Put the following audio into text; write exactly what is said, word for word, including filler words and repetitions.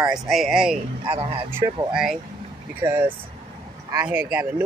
As A A, I don't have triple A because I had got a new